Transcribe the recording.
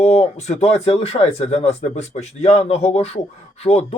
Ситуація лишається для нас небезпечною. Я наголошу, що до